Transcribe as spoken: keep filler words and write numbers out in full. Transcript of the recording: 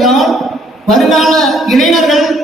வருங்கால இளைஞர்கள்.